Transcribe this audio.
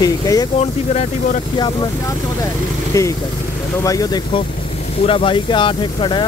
ठीक है, ये कौन सी वैरायटी वो रखी है आपने? 14 है। ठीक है, ठीक है। तो भाइयों देखो पूरा भाई के 8 एकड़ है।